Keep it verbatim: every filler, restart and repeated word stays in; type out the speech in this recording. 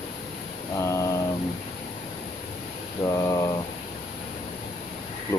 Um, the